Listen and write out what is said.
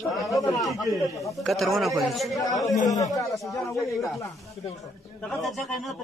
کتر ونه خوځي.